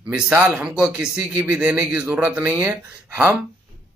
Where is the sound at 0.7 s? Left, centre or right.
Centre.